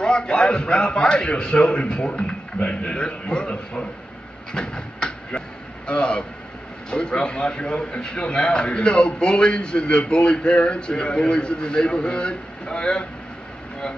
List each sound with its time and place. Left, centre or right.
0.0 s a man's voice: left
4.5 s a sound: left
5.9 s a man's voice: left